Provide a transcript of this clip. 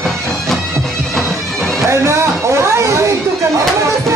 Една от Ай, тук няма да се.